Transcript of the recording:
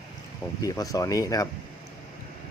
ของปีพศนี้นะครับ